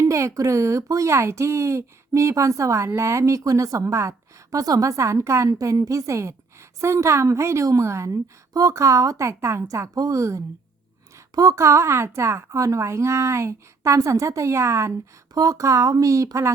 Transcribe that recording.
เด็กหรือผู้ใหญ่ที่มีพรสวรรค์และมีคุณสมบัติผสมผสานกันเป็นพิเศษ ซึ่งทำให้ดูเหมือนพวกเขาแตกต่างจากผู้อื่น พวกเขาอาจจะอ่อนไหวง่าย ตามสัญชาตญาณ พวกเขามีพลัง